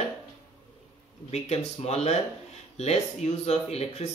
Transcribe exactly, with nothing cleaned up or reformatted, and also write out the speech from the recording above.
Become smaller, less use of electricity.